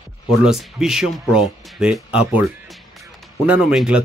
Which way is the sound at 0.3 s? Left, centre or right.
Centre.